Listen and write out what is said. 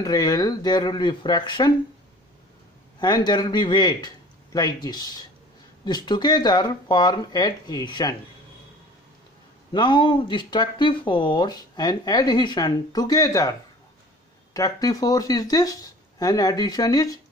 Rail, there will be friction and there will be weight like this. This together form adhesion. Now this tractive force and adhesion together. Tractive force is this and adhesion is